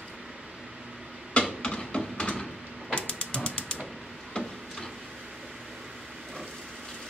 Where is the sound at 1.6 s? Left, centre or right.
Left.